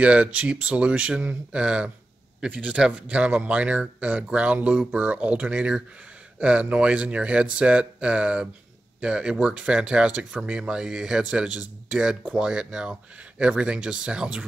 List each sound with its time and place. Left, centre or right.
0.0 s a man's voice: centre